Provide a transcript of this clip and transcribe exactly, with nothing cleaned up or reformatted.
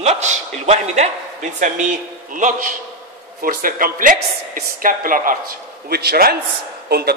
Notch الوهمي ده بنسميه notch for circumflex scapular artery which runs on the.